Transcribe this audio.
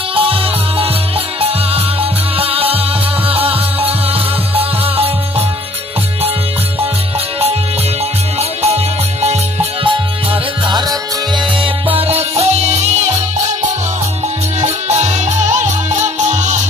अरे धरती रे पर सोई।